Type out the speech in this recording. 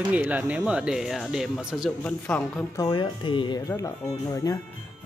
Tôi nghĩ là nếu mà để mà sử dụng văn phòng không thôi á, thì rất là ổn rồi nhá.